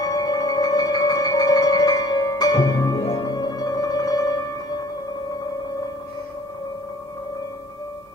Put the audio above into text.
(no speech)